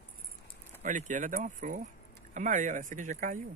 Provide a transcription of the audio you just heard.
Olha aqui, ela dá uma flor amarela. Essa aqui já caiu.